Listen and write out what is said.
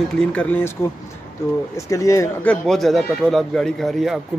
Clean कर लें इसको। तो इसके लिए अगर बहुत ज़्यादा पेट्रोल आप गाड़ी खा रही है, आपको।